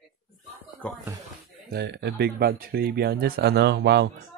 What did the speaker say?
Got a big bad tree behind us. I know, wow.